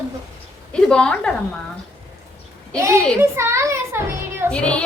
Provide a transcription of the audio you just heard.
ఇది బాగుంటదమ్మా. ఇది ఎన్నిసార్లు వేసా వీడియోస్. ఇది.